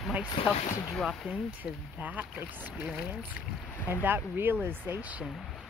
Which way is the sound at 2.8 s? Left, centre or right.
Centre.